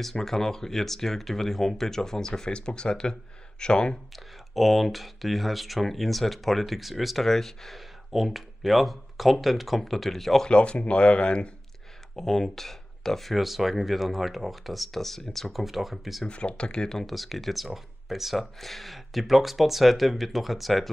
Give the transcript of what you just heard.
Man kann auch jetzt direkt über die Homepage auf unsere Facebook-Seite schauen und die heißt schon Inside Politics Österreich. Und ja, Content kommt natürlich auch laufend neuer rein und dafür sorgen wir dann halt auch, dass das in Zukunft auch ein bisschen flotter geht und das geht jetzt auch besser. Die Blogspot-Seite wird noch eine Zeit